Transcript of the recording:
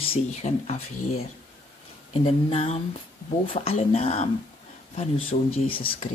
Zegen af, Heer. In de naam boven alle naam van uw Zoon Jezus Christus.